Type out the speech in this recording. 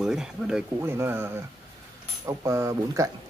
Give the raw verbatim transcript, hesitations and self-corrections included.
Mới này, và đời cũ thì nó là ốc bốn cạnh.